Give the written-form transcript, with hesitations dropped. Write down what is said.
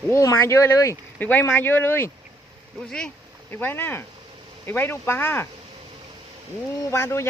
โอ้มาเยอะเลยบิ๊กไว้มาเยอะเลย ดูสิบิ๊กไว้น่ะ บิ๊กไว้ดูปลา โอ้ปลาตัวใหญ่